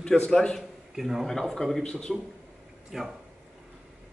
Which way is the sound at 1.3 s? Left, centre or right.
Centre.